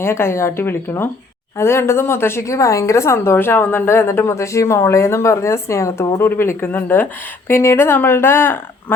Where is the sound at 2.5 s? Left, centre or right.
Left.